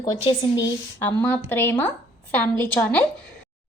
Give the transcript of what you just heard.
వచ్చేసింది అమ్మ ప్రేమ family channel.